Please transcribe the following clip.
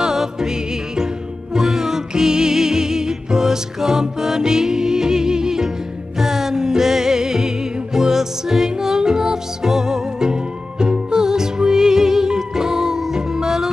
Love me will keep us company, and they will sing a love song, a sweet old melody.